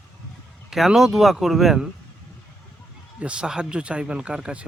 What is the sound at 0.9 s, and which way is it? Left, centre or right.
Speech, centre.